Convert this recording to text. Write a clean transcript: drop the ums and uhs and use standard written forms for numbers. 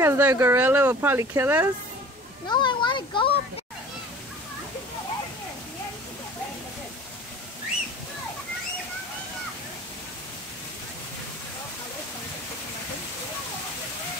Because the gorilla will probably kill us. No, I want to go up there.